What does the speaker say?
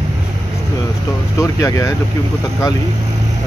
Store किया गया है, जबकि उनको तत्काल ही।